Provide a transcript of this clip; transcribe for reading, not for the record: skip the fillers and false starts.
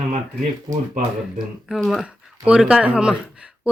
மரத்துலேயே கூர் பார்க்கறது. ஆமாம், ஆமாம்.